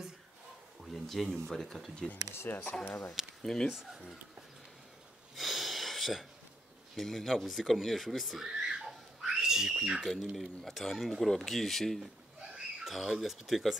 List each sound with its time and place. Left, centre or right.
0.9 s speech: centre
2.3 s speech: left
3.4 s speech: centre
5.3 s a sound: centre
7.0 s speech: centre
8.5 s a sound: centre
10.6 s speech: centre
12.5 s speech: centre